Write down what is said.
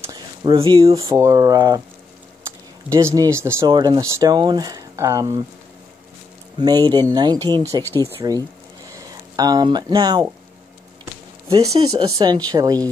Review for Disney's The Sword in the Stone, made in 1963. Now, this is essentially